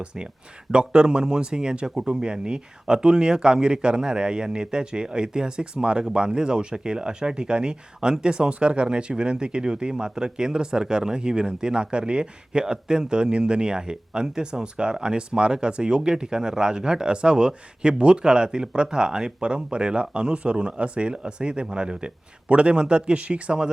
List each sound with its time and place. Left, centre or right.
0.0 s speech: right